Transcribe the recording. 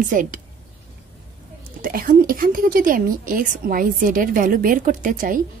Z. তো এখন এখান থেকে যদি আমি x, Y, Z এর ভ্যালু বের করতে চাই।